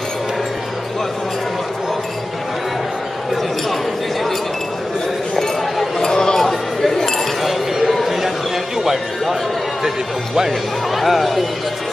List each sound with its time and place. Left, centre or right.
5.3 s clink: centre
6.4 s clink: centre
7.4 s a sound: centre
8.7 s music: centre
9.8 s speech: centre
11.0 s speech: centre